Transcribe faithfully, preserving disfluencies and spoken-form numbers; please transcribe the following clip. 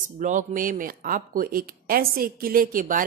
इस ब्लॉग में मैं आपको एक ऐसे किले के बारे।